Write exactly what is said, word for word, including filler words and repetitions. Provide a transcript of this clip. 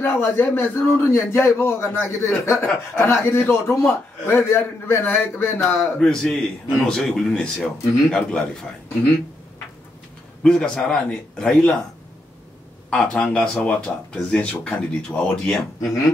Kwasya mesi nũndũ nye ndyaĩ vo kana akĩtĩte kana akĩtĩte ũtũmwa wethĩa vena vena. Ndwĩsĩ, na no sio ikulu nĩ sio. Ngatu clarify. Ndwĩsĩ Kasarani, Raila atangasawa ta presidential candidate wa O D M.